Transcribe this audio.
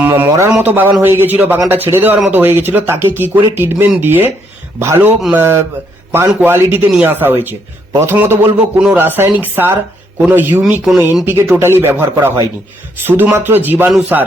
মরার মতো বাগান হয়ে গেছিল, বাগানটা ছেড়ে দেওয়ার মতো হয়ে গেছিল, তাকে কি করে ট্রিটমেন্ট দিয়ে ভালো পান কোয়ালিটিতে নিয়ে আসা হয়েছে। প্রথমত বলবো, কোনো রাসায়নিক সার, কোনো হিউমিক, কোনো এনপিকে টোটালি ব্যবহার করা হয়নি, শুধুমাত্র জীবাণু সার।